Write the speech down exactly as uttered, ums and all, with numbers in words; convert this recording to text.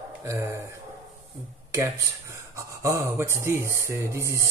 Uh, gaps. Oh, what's this? Uh, this is.